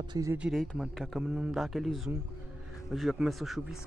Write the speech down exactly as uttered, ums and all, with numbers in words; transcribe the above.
Pra vocês verem direito, mano, porque a câmera não dá aquele zoom. Hoje já começou a chuviscar.